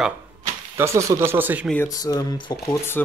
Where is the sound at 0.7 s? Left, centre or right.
Right.